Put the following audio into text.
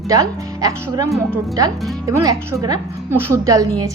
ডাল, 100 গ্রাম মটর ডাল এবং 100 গ্রাম মুসুর ডাল নিয়েছি।